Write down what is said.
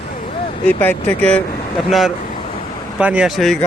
এই পাইপ থেকে আপনার পানি আসে এই।